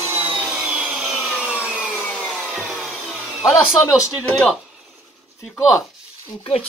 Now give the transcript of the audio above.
Olha só, meus queridos aí, ó. Ficou um cantinho.